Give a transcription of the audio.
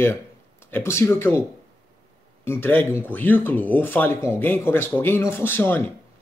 É possível que eu entregue um currículo ou fale com alguém, converse com alguém e não funcione.